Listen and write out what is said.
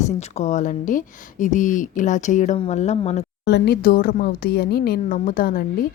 దర్శించుకోవాలండి. ఇది ఇలా చేయడం వల్ల మనకు అన్నీ దూరం అవుతాయని నేను నమ్ముతానండి.